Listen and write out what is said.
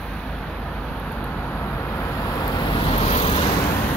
(no speech)